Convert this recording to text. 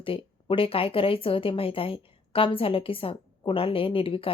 पुढे काय करायचं ते माहीत आहे. काम झालं की सांग. कुणालने निर्विकार.